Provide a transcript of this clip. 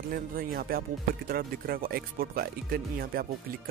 लेना। तो यहाँ पे आपको ऊपर की तरफ दिख रहा है एक्सपोर्ट का आइकन, यहाँ पे आपको क्लिक।